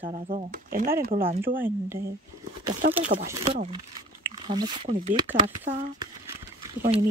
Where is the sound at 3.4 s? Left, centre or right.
Right.